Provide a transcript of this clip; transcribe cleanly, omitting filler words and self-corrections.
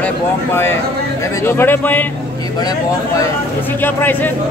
बड़े बॉम्ब पाए, ये बड़े पाए जी, बड़े बॉम्ब पाए। इसकी क्या प्राइस है?